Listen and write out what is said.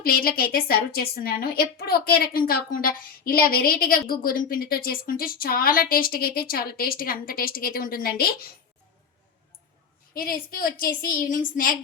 ప్లేట్లకి అయితే సర్వ్ చేస్తున్నాను. ఎప్పుడు ఒకే రకం కాకుండా ఇలా వెరైటీగా గోధుమ పిండితో చేసుకుంటే చాలా టేస్ట్గా అయితే, చాలా టేస్ట్గా, అంత టేస్ట్గా అయితే ఉంటుందండి. ఈ రెసిపీ వచ్చేసి ఈవినింగ్ స్నాక్.